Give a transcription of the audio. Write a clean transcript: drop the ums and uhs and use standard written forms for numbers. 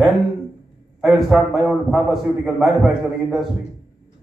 Then I will start my own pharmaceutical manufacturing industry.